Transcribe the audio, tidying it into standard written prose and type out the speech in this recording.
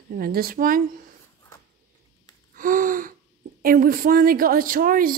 And then this one. And we finally got a Charizard.